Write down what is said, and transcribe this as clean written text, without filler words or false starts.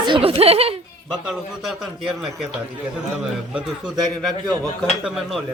બકાલું સુધારતા ને ત્યારના કહેતા હતી કે છે ને તમે બધું સુધારીને રાખજો, વઘાર તમે ન લે.